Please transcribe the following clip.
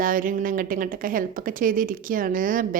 എല്ലാവരും ഇങ്ങനെ അങ്ങോട്ടും ഇങ്ങോട്ടൊക്കെ ഹെൽപ്പൊക്കെ ചെയ്തിരിക്കുകയാണ്.